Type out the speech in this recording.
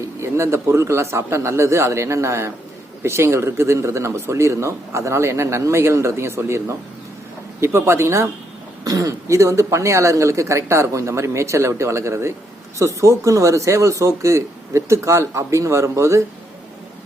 எந்தெந்த பொருட்கள்லாம் சாப்பிட்டா நல்லது, அதில் என்னென்ன விஷயங்கள் இருக்குதுன்றதை நம்ம சொல்லியிருந்தோம். அதனால் என்ன நன்மைகள்ன்றதையும் சொல்லியிருந்தோம். இப்போ பார்த்தீங்கன்னா இது வந்து பண்ணையாளர்களுக்கு கரெக்டாக இருக்கும் இந்த மாதிரி மேய்ச்சலில் விட்டு வளர்க்குறது. ஸோ சோக்குன்னு வரும், சேவல் சோக்கு வெத்துக்கால் அப்படின்னு வரும்போது.